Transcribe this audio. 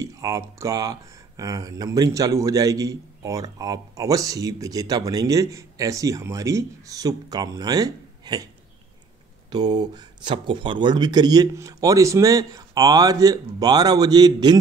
आपका नंबरिंग चालू हो जाएगी और आप अवश्य ही विजेता बनेंगे, ऐसी हमारी शुभकामनाएं हैं। तो सबको फॉरवर्ड भी करिए। और इसमें आज 12 बजे दिन।